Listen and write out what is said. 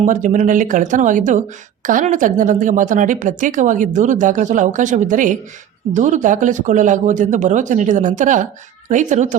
Number ಜಮೀನಿನಲ್ಲಿ ಕಳ್ಳತನವಾಗಿದ್ದು, ಕಾನೂನು ತಜ್ಞರೊಂದಿಗೆ ಮಾತನಾಡಿ ಪ್ರತ್ಯೇಕವಾಗಿ ದೂರು ದಾಖಲಿಸಲು ಅವಕಾಶವಿದ್ದರೆ ದೂರು ದಾಖಲಿಸಿಕೊಳ್ಳಲಾಗುವುದೆಂದು ಭರವಸೆ ನೀಡಿದ ನಂತರ ರೈತರು.